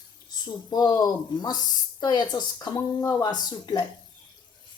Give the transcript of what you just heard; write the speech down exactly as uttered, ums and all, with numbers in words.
Super, मस्त याचा खमंग वास सुटलाय.